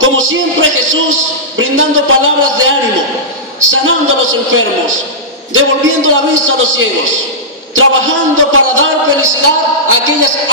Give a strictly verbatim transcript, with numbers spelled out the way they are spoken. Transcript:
Como siempre, Jesús brindando palabras de ánimo, sanando a los enfermos, devolviendo la vista a los ciegos, trabajando para dar felicidad a aquellas